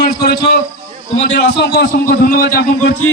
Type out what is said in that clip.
করেছো, তোমাদের অসংখ্য অসংখ্য ধন্যবাদ জ্ঞাপন করছি।